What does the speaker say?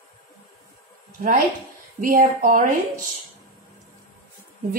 Right? We have orange.